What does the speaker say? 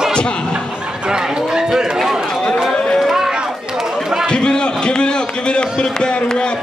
Time. Give it up, give it up, give it up for the battle rap.